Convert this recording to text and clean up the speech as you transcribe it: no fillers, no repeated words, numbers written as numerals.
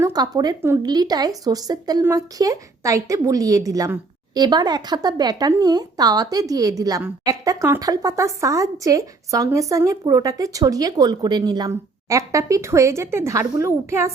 কাপড়ের পুঁটলিটায় সর্ষের তেল মাখিয়ে তাইতে বুলিয়ে দিলাম। এবার এক হাতা ব্যাটার নিয়ে তাওয়াতে দিয়ে দিলাম। একটা কাঁঠাল পাতার সাহায্যে সঙ্গে সঙ্গে পুরোটাকে ছড়িয়ে গোল করে নিলাম। একটা পিঠ হয়ে যেতে ধারগুলো উঠে।